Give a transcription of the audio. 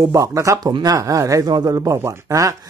บอกนะครับผมไทยโซบอกนะฮะ